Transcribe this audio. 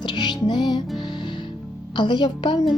Страшне. Але я впевнена,